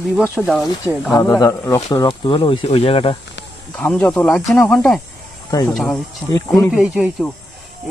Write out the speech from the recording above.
বিভৎস জ্বালা দিচ্ছে। দাদা রক্ত রক্ত হলো ওই জায়গাটা, ঘাম যত লাগছে না ওখানটায়, কোথায় জ্বালা দিচ্ছে। এক্ষুনি। এই তো, এই তো।